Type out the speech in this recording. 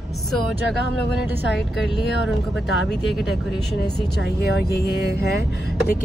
सो जगह हम लोगों ने डिसाइड कर ली है और उनको बता भी दिया कि डेकोरेशन ऐसी चाहिए और ये है, लेकिन।